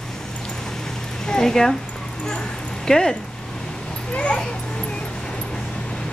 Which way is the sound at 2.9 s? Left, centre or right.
Centre.